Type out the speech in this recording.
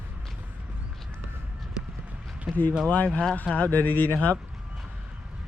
นาทีมาไหว้พระครับ เดินดีๆนะครับ